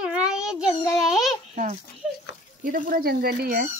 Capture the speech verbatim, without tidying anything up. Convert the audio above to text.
यहाँ ये जंगल है। हाँ, ये तो पूरा जंगल ही है।